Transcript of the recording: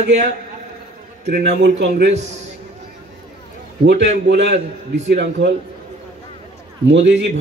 गया तृणमूल कांग्रेस। वो टाइम बोला डीसी रांखोल, मोदी जी।